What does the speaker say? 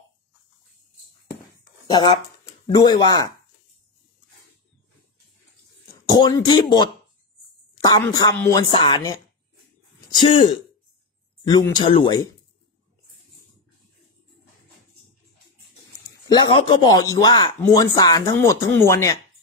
นะครับด้วยว่า คนที่บด ตำทำมวลสารเนี่ย ชื่อ ลุงฉลวย แล้วเขาก็บอกอีกว่ามวลสารทั้งหมดทั้งมวลเนี่ย